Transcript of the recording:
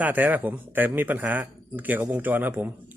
ต้าแท้นะผม แต่มีปัญหาเกี่ยวกับวงจรนะครับผม